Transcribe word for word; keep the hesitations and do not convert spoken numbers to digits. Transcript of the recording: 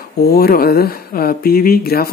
ഓരോ, അതായത് P V graph.